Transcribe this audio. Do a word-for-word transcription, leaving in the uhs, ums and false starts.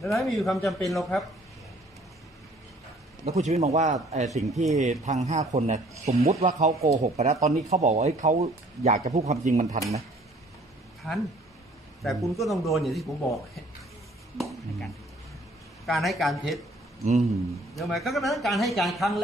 ดังนั้นไม่มีความจำเป็นหรอกครับ แล้วคุณชูวิทย์มองว่าสิ่งที่ทางห้าคนเนี่ยสมมุติว่าเขาโกหกไปแล้วตอนนี้เขาบอกว่าเขาอยากจะพูดความจริงมันทันไหม ทัน แต่คุณก็ต้องโดนอย่างที่ผมบอก การให้การเท็จ อืม เดี๋ยวไหมก็นั้นการให้การครั้ง